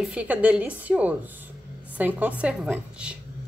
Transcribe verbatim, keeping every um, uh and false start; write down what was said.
E fica delicioso, sem conservante.